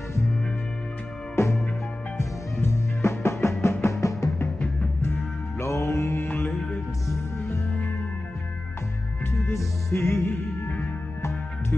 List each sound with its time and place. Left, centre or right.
1.3 s music: left
2.6 s music: left
5.0 s music: left
6.2 s music: left
9.3 s music: left